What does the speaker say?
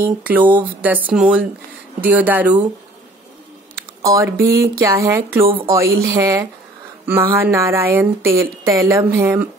Clove, दसमूल, दियोदारू, और भी क्या है, क्लोव ऑयल है, महानारायण तैलम है।